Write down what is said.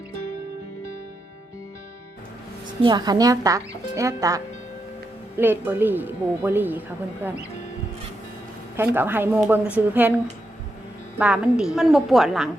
เนี่ยค่ะแนวตัก เรดเบอร์รี่บลูเบอร์รี่ค่ะเพื่อนๆ แพนกับไฮโมเบิงซื้อแพน บามันดี มันบ่ปวดหลัง